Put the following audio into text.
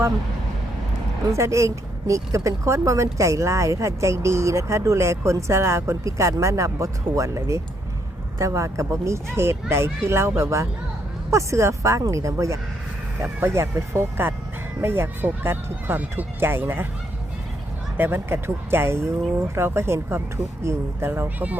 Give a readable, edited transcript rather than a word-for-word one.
ม ฉันเองนี่ก็เป็นคนบ่แม่นใจร้ายค่ะ ใจดีนะคะ ดูแลคนชราคนพิการมานับบ่ถ้วนเลยเด้ แต่ว่าก็บ่มีเคสใดคือลาวแบบว่าบ่เชื่อฟังนี่นะ บ่อยากไปโฟกัส ไม่อยากโฟกัสที่ความทุกข์ใจนะ แต่มันก็ทุกข์ใจอยู่ เราก็เห็นความทุกข์อยู่ แต่เราก็ม